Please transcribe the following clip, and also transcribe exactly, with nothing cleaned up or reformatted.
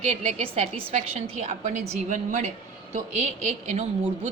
કે એટલે કે સેટિસ્ફેક્શનથી આપણને જીવન મળે, તો એ એક એનો મૂળભૂત.